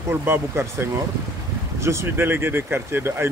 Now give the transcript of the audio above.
Paul Baboucar Senghor, je suis délégué de quartier de.